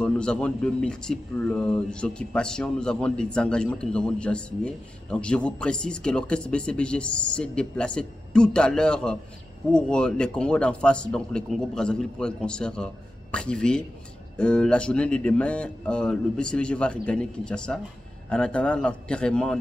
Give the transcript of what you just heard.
Nous avons de multiples occupations, nous avons des engagements que nous avons déjà signés. Donc je vous précise que l'orchestre BCBG s'est déplacé tout à l'heure pour les Congos d'en face, donc les Congos Brazzaville, pour un concert privé. La journée de demain, le BCBG va regagner Kinshasa. En attendant l'enterrement.